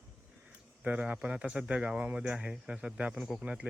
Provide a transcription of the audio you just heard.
तर आपण आता सध्या गावामध्ये आहे. तर सध्या आपण कोकणातले.